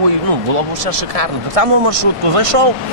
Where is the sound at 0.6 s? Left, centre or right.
Right.